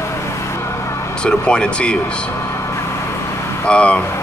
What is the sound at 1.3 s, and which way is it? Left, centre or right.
Speech, centre.